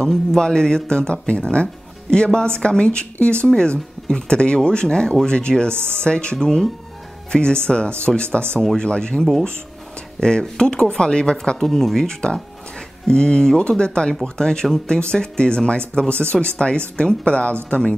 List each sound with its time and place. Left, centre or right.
0.4 s speech: centre
5.8 s speech: right
6.0 s speech: left
6.3 s speech: centre
7.3 s speech: left
8.7 s speech: left
11.6 s speech: centre; by 17.9 s left